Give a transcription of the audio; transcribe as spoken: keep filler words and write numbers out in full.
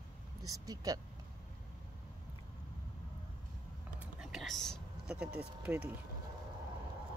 This peacock. I guess. Look at this pretty.